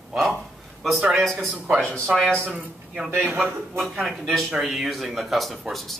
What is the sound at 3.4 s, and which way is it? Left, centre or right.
A man's voice, centre.